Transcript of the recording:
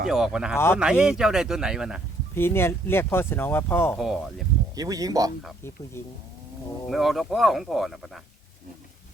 จะออกพะนะ อ๋อ ตัวไหนเจ้าได้ตัวไหนวะนะ ผีเนี่ยเรียกพ่อสนองว่าพ่อ พ่อเรียกพ่อ ผีผู้หญิงบอก ครับ ผีผู้หญิงโอ้ ไม่ออกดอกพ่อของพ่อนะพะนะ